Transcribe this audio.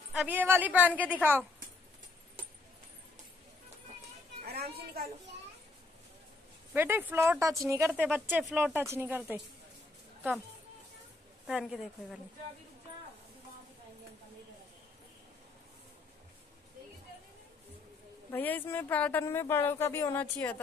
अब ये वाली पहन के दिखाओ। आराम से निकालो। बेटे फ्लोर टच नहीं करते बच्चे, फ्लोर टच नहीं करते। कम पहन के देखो ये वाली। भैया इसमें पैटर्न में बड़ों का भी होना चाहिए था।